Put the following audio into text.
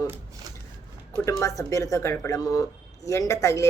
కుటుంబ సభ్యులతో గడపడము, ఎండ తగిలే.